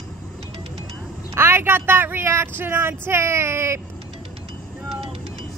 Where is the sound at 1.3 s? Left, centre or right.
Right.